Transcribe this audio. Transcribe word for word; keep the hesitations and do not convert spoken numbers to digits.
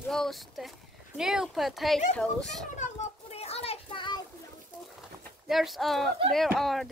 Goes the new potatoes. Perunan loppu, niin Alexa äiti joutuu. There's uh, there are.